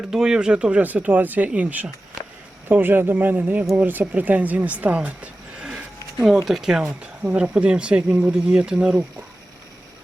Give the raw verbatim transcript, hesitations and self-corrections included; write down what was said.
Дує вже, то вже ситуація інша. То вже до мене, як говориться, претензій не ставити. Отаке от. Зараз подивимося, як він буде діяти на руку.